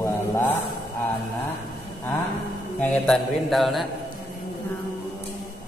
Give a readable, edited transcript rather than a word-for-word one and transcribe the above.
Wala ana a ngangge tanwin dalna.